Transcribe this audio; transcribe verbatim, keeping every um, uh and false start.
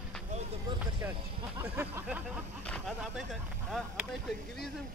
هذا أعطيته أعطيته إنجليزي.